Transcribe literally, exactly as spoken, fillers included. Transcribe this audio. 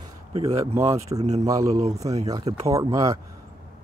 Look at that monster and then my little old thing. I could park my